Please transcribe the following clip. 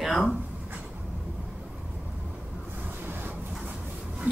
Now.